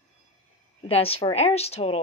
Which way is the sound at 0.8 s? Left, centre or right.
Left.